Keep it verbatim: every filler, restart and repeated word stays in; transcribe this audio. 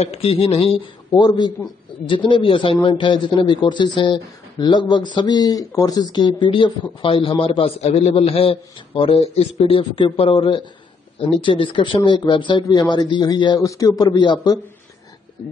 की ही नहीं, और भी जितने भी असाइनमेंट हैं, जितने भी कोर्सेज हैं, लगभग सभी कोर्सेज की P D F file हमारे पास अवेलेबल है। और इस P D F के ऊपर और नीचे डिस्क्रिप्शन में एक वेबसाइट भी हमारी दी हुई है, उसके ऊपर भी आप।